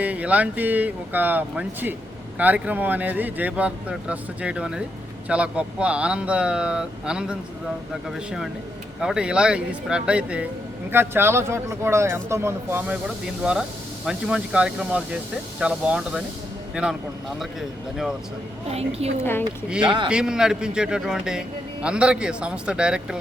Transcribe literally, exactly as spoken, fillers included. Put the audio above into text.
ఇలాంటి ఒక మంచి కార్యక్రమం అనేది జై భారత్ ట్రస్ట్ చేయడం అనేది చాలా గొప్ప ఆనంద ఆనందించదగ్గ విషయం అండి. కాబట్టి ఇలా ఇది స్ప్రెడ్ అయితే ఇంకా చాలా చోట్ల కూడా ఎంతోమంది ఫామ్ అయ్యి కూడా దీని ద్వారా మంచి మంచి కార్యక్రమాలు చేస్తే చాలా బాగుంటుందని నేను అనుకుంటున్నాను. అందరికీ ధన్యవాదాలు sir. Thank you. Thank you. ఈ టీంని నడిపించేటటువంటి అందరికీ సంస్థ డైరెక్టర్.